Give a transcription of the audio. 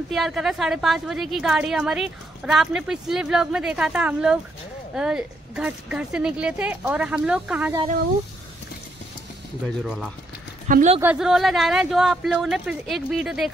तैयार कर रहे हैं, 5:30 बजे की गाड़ी हमारी। और आपने पिछले ब्लॉग में देखा था हम लोग घर से निकले थे। और हम लोग कहाँ जा रहे हैं बाबू? गजरोला। हम लोग गजरोला जा रहे हैं। जो आप लोगों ने एक वीडियो देखा।